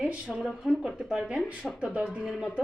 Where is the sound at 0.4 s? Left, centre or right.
Centre.